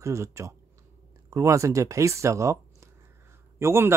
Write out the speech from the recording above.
그려줬죠. 그러고 나서 이제 베이스 작업 요겁니다.